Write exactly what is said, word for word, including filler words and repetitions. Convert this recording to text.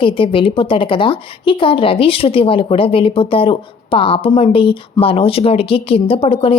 అయితే వెళ్ళిపోతాడు కదా. ఇక రవి, శృతి వాళ్ళు కూడా వెళ్ళిపోతారు. పాపమండి, మనోజ్ గడికి కింద పడుకొని.